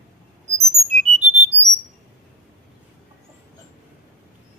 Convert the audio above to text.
(no speech)